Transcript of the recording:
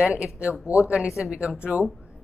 Then if the both conditions become true,